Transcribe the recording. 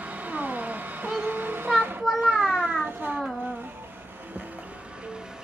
No, è intrappolato.